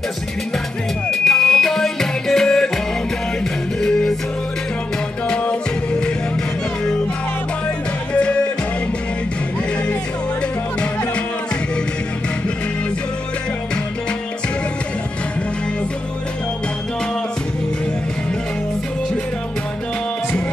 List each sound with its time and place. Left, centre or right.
1.1 s music: centre
5.3 s music: left
8.1 s music: left